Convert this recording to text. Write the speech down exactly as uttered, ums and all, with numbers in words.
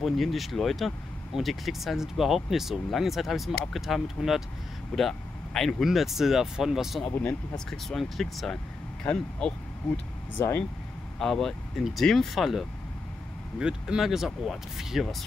Abonnieren dich Leute und die Klickzahlen sind überhaupt nicht so. Und lange Zeit habe ich es immer abgetan mit hundert oder ein Hundertstel davon, was du an Abonnenten hast, kriegst du an Klickzahlen. Kann auch gut sein, aber in dem Falle, mir wird immer gesagt, oh, hier was.